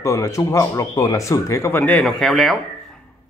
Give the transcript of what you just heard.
Tồn là trung hậu, Lộc Tồn là xử thế các vấn đề nó khéo léo.